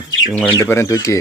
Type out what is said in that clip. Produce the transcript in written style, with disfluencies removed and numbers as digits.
இவங்க ரெண்டு பேரையும் தூக்கி.